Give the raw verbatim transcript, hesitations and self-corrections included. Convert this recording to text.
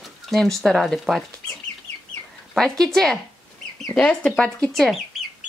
Ne znam šta rade patkice. Patkice! Gde ste, patkice?